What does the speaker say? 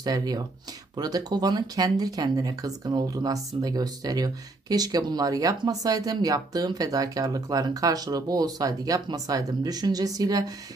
Gösteriyor. Burada kovanın kendi kendine kızgın olduğunu aslında gösteriyor. Keşke bunları yapmasaydım, yaptığım fedakarlıkların karşılığı bu olsaydı, yapmasaydım düşüncesiyle.